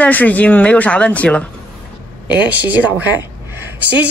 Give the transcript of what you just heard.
暂时已经没有啥问题了。哎，洗衣机打不开，洗衣机。